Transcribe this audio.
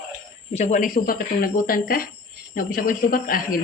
Bisag wa nay subak katong nagutan ka. Na bisag wa subak ah.